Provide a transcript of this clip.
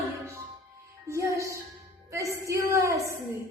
Я ж безтілесний.